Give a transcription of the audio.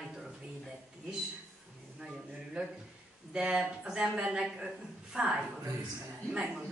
Állítólag védett is, nagyon örülök, de az embernek fáj oda visszamenni. Megmondom.